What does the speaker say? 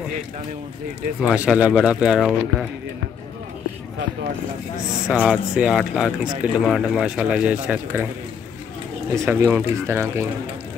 माशाल्लाह बड़ा प्यारा ऊँट है। 7 से 8 लाख इसकी डिमांड है माशाल्लाह। ये चेक करें, ये सभी ऊँट इस तरह के हैं।